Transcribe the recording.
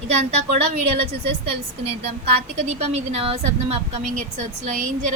ఇదంతా కూడా వీడియోలో చూసేసి తెలుసుకునేద్దాం. కార్తీక దీపం ఇది నవసప్తం అప్కమింగ్ ఎపిసోడ్స్లో ఏం